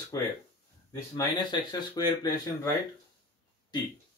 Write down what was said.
Square. This minus x square place in right t.